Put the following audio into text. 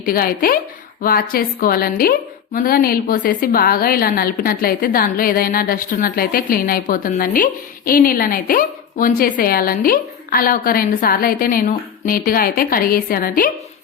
నీట్గా అయితే వాష్ చేసుకోవాలండి. ముందుగా నీళ్ళు పోసేసి బాగా ఇలా నలిపినట్లయితే దానిలో ఏదైనా డస్ట్ ఉన్నట్లయితే క్లీన్ అయిపోతుందండి. ఈ నీళ్ళనైతే వంచేసేయాలండి. అలా ఒక 2 సార్లు అయితే నేను నీట్గా అయితే కడిగేసానండి.